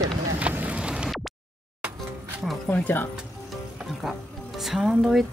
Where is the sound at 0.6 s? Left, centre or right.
Centre.